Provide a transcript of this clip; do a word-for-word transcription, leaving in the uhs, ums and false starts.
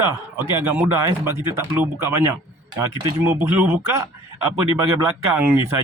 Okey, agak mudah eh, sebab kita tak perlu buka banyak. Ha, kita cuma perlu buka apa di bahagian belakang ni saja.